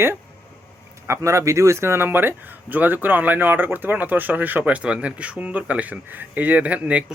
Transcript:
আপনারা ভিডিও স্ক্রিনের নাম্বারে যোগাযোগ করে অনলাইনে অর্ডার করতে পারেন অথবা সরাসরি শপে আসতে পারেন। দেখেন কি সুন্দর কালেকশন। এই যে দেখেন নেক।